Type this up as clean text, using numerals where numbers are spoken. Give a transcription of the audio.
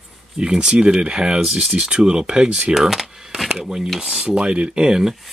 You can see that it has just these two little pegs here that when you slide it in,